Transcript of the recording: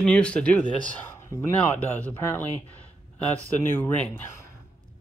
Didn't used to do this, but now it does. Apparently, that's the new ring.